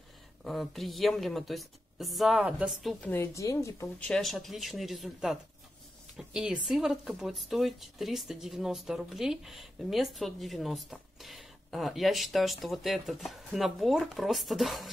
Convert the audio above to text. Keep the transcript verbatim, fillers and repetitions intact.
Приемлемо. То есть за доступные деньги получаешь отличный результат. И сыворотка будет стоить триста девяносто рублей вместо пятисот девяноста. Я считаю, что вот этот набор просто должен